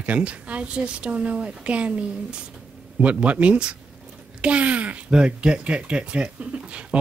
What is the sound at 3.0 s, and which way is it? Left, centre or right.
Speech, right.